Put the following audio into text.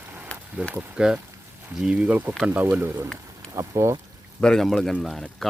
ഇവർക്കൊക്കെ ജീവികൾക്കൊക്കെ ഉണ്ടാവുമല്ലോ ഓരോന്ന്. അപ്പോൾ ഇവരെ നമ്മളിങ്ങനെ നനക്കാം.